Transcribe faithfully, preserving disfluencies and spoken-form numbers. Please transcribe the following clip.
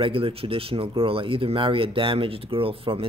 Regular traditional girl. I either marry a damaged girl from